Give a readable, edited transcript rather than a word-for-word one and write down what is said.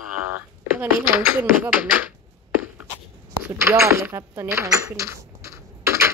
แล้วตอนนี้ทางขึ้นมันก็แบบนี้ สุดยอดเลยครับ ตอนนี้ทางขึ้น